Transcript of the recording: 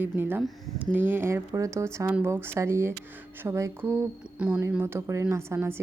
নিলাম। নিয়ে এরপরে তো সাউন্ড বক্স সারিয়ে সবাই খুব মনের মতো করে নাচানাচি।